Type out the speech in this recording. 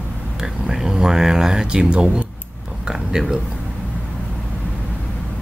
Các mảng hoa lá chim thú phong cảnh đều được.